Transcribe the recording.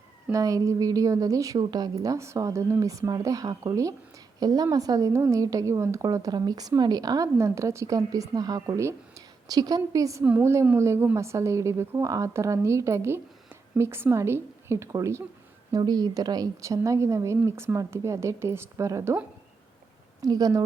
ನಾನು ಇಲ್ಲಿ ವಿಡಿಯೋದಲ್ಲಿ ಶೂಟ್ ಆಗಿಲ್ಲ, ಸೊ ಅದನ್ನು ಮಿಸ್ ಮಾಡದೆ ಹಾಕ್ಕೊಳ್ಳಿ. ಎಲ್ಲ ಮಸಾಲೆನೂ ನೀಟಾಗಿ ಹೊಂದ್ಕೊಳ್ಳೋ ಥರ ಮಿಕ್ಸ್ ಮಾಡಿ ಆದ ನಂತರ ಚಿಕನ್ ಪೀಸ್ನ ಹಾಕ್ಕೊಳ್ಳಿ. ಚಿಕನ್ ಪೀಸ್ ಮೂಲೆ ಮೂಲೆಗೂ ಮಸಾಲೆ ಹಿಡಿಬೇಕು, ಆ ಥರ ನೀಟಾಗಿ ಮಿಕ್ಸ್ ಮಾಡಿ ಇಟ್ಕೊಳ್ಳಿ. ನೋಡಿ, ಈ ಥರ ಈಗ ಚೆನ್ನಾಗಿ ನಾವೇನು ಮಿಕ್ಸ್ ಮಾಡ್ತೀವಿ ಅದೇ ಟೇಸ್ಟ್ ಬರೋದು. ಈಗ ನೋಡಿ.